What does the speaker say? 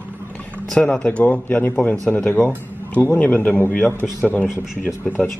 Cena tego, ja nie powiem ceny tego, tu, bo nie będę mówił, jak ktoś chce, to niech się przyjdzie spytać.